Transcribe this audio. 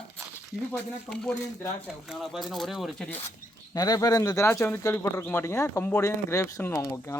இது பார்த்தீங்கன்னா கம்போடியன் திராட்சை, ஓகேங்களா? பார்த்தீங்கன்னா ஒரே ஒரு செடி. நிறைய பேர் இந்த திராட்சை வந்து கேள்விப்பட்டிருக்க மாட்டீங்க. கம்போடியன் கிரேப்ஸ்ன்னு வாங்க, ஓகேங்களா?